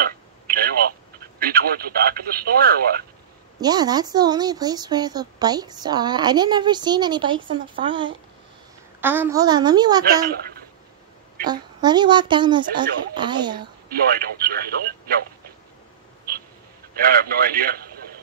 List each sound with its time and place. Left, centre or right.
0.0 s telephone: right
1.4 s speech: right
3.6 s speech: centre
10.0 s speech: right
11.4 s speech: centre
13.8 s speech: right
16.9 s speech: right